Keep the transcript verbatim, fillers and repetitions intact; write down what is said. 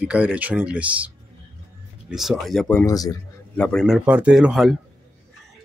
Derecho en inglés. Listo, ahí ya podemos hacer la primera parte del ojal.